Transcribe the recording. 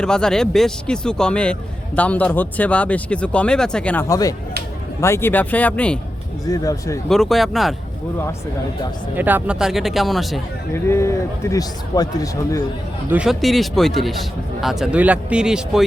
বাজারে বেশ কিছু কমে দাম দর হচ্ছে বা বেশ কিছু কমে বেচা কেনা হবে। ভাই, কি ব্যবসায়ী আপনি? জি, ব্যবসায়ী। গরু কই আপনার? গরু আসছে, গাড়িতে আসছে। এটা আপনার টার্গেটে কেমন আসে? এটি 30-35 হলে। 230-35। আচ্ছা, 2 লাখ 30।